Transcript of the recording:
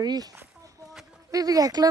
ဝံၣ်ဂဲၤကျၢ